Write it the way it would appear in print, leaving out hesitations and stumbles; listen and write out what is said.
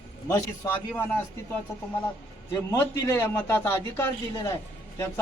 मग स्वाभिमान अस्तित्वाचं तुम्हाला जे मत दिलेलं आहे, मताचा अधिकार दिलेला आहे, त्याचा.